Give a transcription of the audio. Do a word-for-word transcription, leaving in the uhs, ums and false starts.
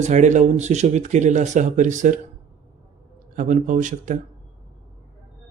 झाडे लावून सुशोभित केलेला असा हा परिसर आपण पाहू शकता.